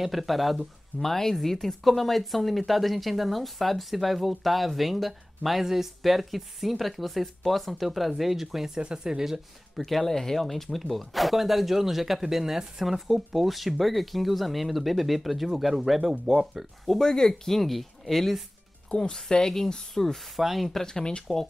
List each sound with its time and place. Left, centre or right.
0.0 s speech: centre
0.9 s speech: centre
8.8 s speech: right
9.8 s speech: centre
17.0 s speech: centre
18.9 s speech: left; by 20.2 s centre
20.3 s speech: centre
20.8 s speech: left